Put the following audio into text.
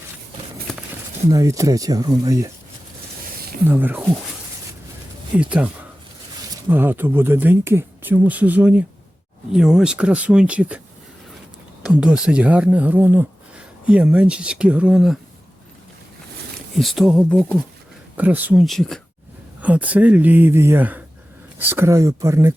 Навіть третя грона є наверху. І там багато буде диньки в цьому сезоні. І ось красунчик. Тут досить гарне гроно. Є меншечкі грона. І з того боку красунчик. А це лівія з краю парника.